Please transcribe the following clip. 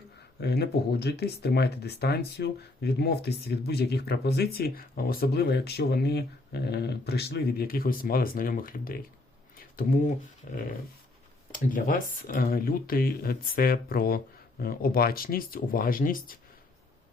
Не погоджуйтесь, тримайте дистанцію, відмовтесь від будь-яких пропозицій, особливо якщо вони прийшли від якихось малознайомих людей. Тому для вас лютий – це про обачність, уважність.